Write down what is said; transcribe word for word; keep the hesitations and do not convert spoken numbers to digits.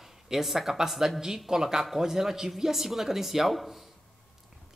Essa capacidade de colocar acordes relativos. E a segunda cadencial,